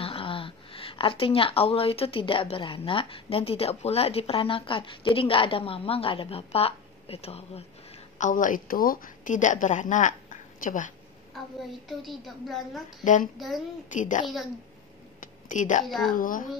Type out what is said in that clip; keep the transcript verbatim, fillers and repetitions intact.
Ah, artinya Allah itu tidak beranak dan tidak pula diperanakan. Jadi nggak ada mama, nggak ada bapak. Itu Allah. Allah itu tidak beranak. Coba. Allah itu tidak beranak dan dan tidak tidak tidak, tidak pula.